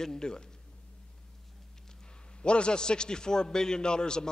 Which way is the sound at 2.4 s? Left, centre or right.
Left.